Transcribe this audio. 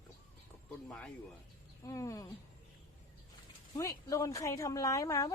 กับต้นไม้อยู่อะ อืม เฮ้ยโดนใครทำร้ายมา